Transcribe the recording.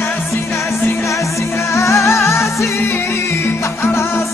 ناسي ناسي ناسي ناسي.